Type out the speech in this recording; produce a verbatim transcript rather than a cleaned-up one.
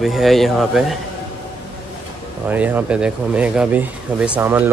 भी है यहाँ पे। और यहाँ पे देखो मेघा भी अभी सामान।